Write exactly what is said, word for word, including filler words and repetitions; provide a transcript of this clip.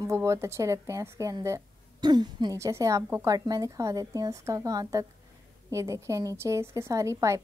वो बहुत अच्छे लगते हैं इसके अंदर। नीचे से आपको कट मैं दिखा देती हूँ उसका कहाँ तक। ये देखें नीचे इसके सारी पाइप।